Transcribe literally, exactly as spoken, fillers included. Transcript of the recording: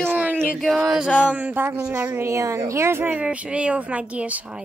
Doing, you guys? Um, back with another video, and here's my first video of my D S I.